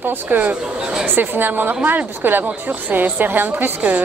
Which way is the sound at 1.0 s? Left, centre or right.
Right.